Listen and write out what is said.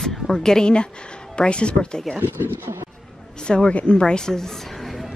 We're getting Bryce's birthday gift. So we're getting Bryce's.